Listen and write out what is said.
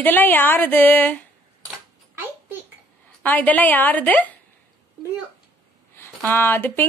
இதெல்லாம் யாருது? I pick. இதெல்லாம் யாருது? Blue. அது பிங்க்.